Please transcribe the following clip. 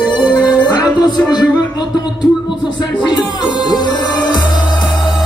Attention, je veux entendre tout le monde sur celle-ci.